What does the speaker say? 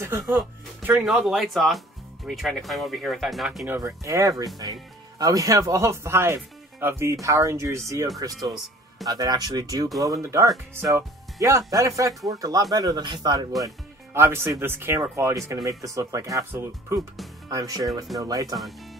So, turning all the lights off, and me trying to climb over here without knocking over everything, we have all five of the Power Rangers Zeo crystals that actually do glow in the dark. So, yeah, that effect worked a lot better than I thought it would. Obviously, this camera quality is going to make this look like absolute poop, I'm sure, with no lights on.